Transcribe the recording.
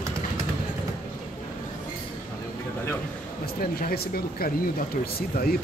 Valeu, obrigado, valeu. Mastriani, já recebendo o carinho da torcida aí.